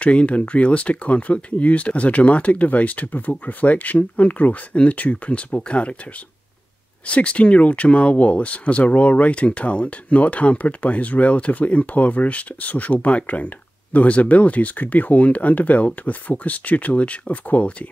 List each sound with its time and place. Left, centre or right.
0.0 s speech: left
7.1 s speech: left